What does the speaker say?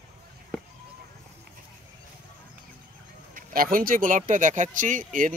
এখন যে গোলাপটা দেখাচ্ছি এর